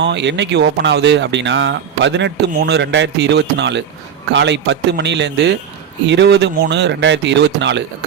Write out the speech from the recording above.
என்னைக்கு ஓப்பன் ஆகுது அப்படின்னா 18/3/2024 காலை 10 மணிலேருந்து 20/3/2024.